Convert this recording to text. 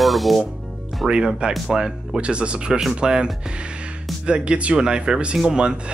Affordable Ravenpac plan, which is a subscription plan that gets you a knife every single month.